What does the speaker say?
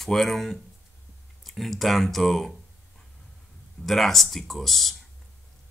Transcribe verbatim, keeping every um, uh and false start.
Fueron un tanto drásticos.